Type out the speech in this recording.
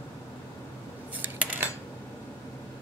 (no speech)